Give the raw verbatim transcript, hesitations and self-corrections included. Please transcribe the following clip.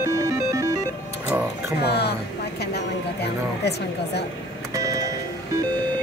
Oh, come on. Oh, why can't that one go down? This one goes up.